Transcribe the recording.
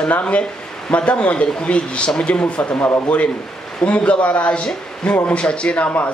Namwe madamu wanjye ari kubigisha, mujye mubifata mwa bagore mwe. Umugabo araje ntiwamushakiye n'amazi.